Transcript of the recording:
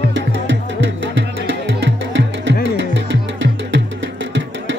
नहीं।